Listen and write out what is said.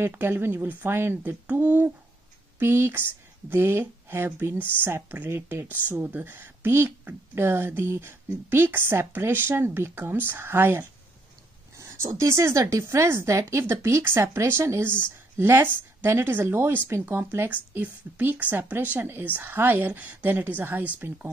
Kelvin, you will find the two peaks, they have been separated. So the peak separation becomes higher. So this is the difference, that if the peak separation is less, then it is a low spin complex. If peak separation is higher, then it is a high spin complex.